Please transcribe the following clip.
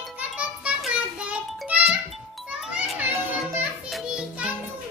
Tetap merdeka, semua hanya masih dikandung.